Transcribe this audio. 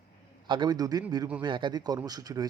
আগামী দুদিন বীরভূমে একাধিক কর্মসূচি রয়েছে।